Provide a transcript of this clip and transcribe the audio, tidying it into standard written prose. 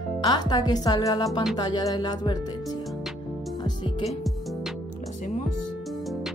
Hasta que salga la pantalla de la advertencia. Así que lo hacemos.